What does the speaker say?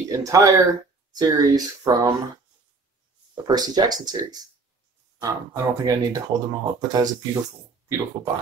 Entire series from the Percy Jackson series. I don't think I need to hold them all up, but that is a beautiful, beautiful bind.